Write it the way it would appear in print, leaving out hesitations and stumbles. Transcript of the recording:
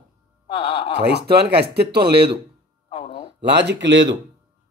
క్రైస్తవానికి అస్తిత్వం లేదు, లాజిక్ లేదు.